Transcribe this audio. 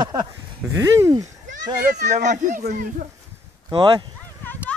Là, tu l'as manqué le premier shot. Ouais.